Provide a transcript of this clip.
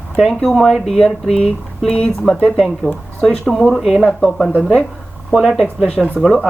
Thank you, my dear tree, please ಮತ್ತು thank you. So ಇಷ್ಟು ಮೂರು ಏನಾಗ್ತಾವಪ್ಪ ಅಂತಂದರೆ ಪೊಲೈಟ್ ಎಕ್ಸ್ಪ್ರೆಷನ್ಸ್ಗಳು.